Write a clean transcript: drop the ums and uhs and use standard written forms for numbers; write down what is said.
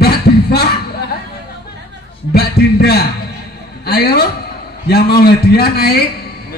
Mbak Diva, Mbak Dinda. Ayo, yang mau hadiah naik.